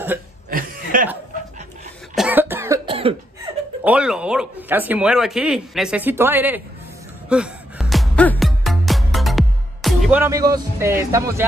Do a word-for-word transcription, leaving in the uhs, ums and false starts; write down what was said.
¡Oh, oro! Casi muero aquí. Necesito aire. Y bueno, amigos, eh, estamos ya.